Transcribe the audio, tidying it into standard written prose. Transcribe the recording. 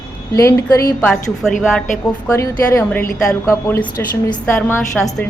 Land કરી પાછું ફરીવાર ટેક ઓફ કર્યું, ત્યારે અમરેલી તાલુકા પોલીસ સ્ટેશન વિસ્તારમાં શાસ્ત્રી.